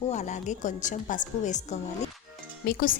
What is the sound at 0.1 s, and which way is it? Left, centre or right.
A woman's voice, left.